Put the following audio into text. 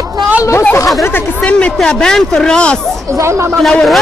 بص حضرتك السم التعبان في الراس، لو الراس.